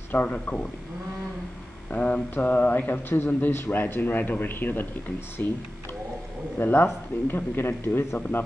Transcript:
Start recording. And I have chosen this region right over here that you can see. The last thing I'm gonna do is open up.